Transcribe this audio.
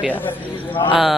India.